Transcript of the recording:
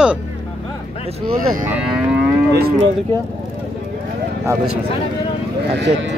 Necha pul bo'ldi? Necha pul oldi uka? Ha, bilishmasa. Ha, ketdi.